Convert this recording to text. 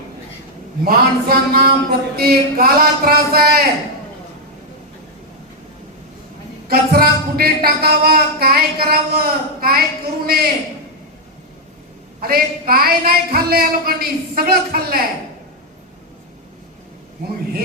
माणसांना प्रत्येकाला त्रास आहे. कचरा कुठे टाकावा, काय करावं, काय करू नये. अरे, काय नाही खाल्लंय या लोकांनी? सगळं खाल्लंय. म्हणून हे.